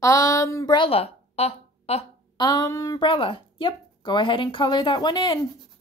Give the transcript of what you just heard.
Umbrella. Umbrella. Yep, go ahead and color that one in.